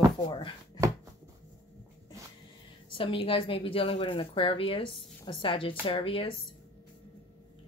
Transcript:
Before. Some of you guys may be dealing with an Aquarius, a Sagittarius.